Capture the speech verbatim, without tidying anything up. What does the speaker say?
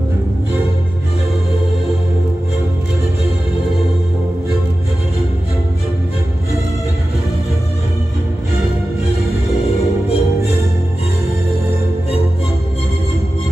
(no speech)